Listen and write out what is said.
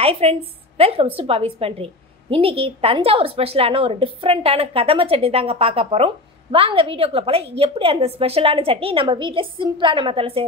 Hi friends, welcomes to Pavi's Pantry. இன்னைக்கு தஞ்சாவூர் ஸ்பெஷலான ஒரு டிஃப்ரெண்ட்டான கதம்ப சட்னி தாங்க பார்க்க போகிறோம். வாங்க வீடியோக்குள்ள போல எப்படி அந்த ஸ்பெஷலான சட்னி நம்ம வீட்டில் சிம்பிளான மெத்தடில்.